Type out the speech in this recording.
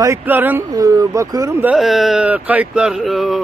Kayıkların bakıyorum da kayıklar.